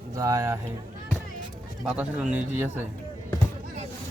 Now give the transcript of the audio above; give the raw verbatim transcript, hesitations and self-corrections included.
যায় আহে, বাতাসের কোনো নিউজ আছে।